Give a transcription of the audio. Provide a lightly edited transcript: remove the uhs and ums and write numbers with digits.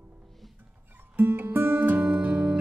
(no speech)